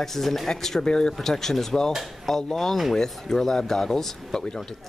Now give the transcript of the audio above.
Acts as an extra barrier protection as well, along with your lab goggles, but we don't take